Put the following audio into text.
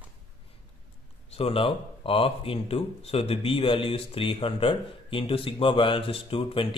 So now half into, so the B value is 300 into sigma balance is 220.